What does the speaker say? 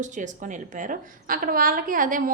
చేసుకొని వెళ్ళిపోయారు. అక్కడ వాళ్ళకి అదే.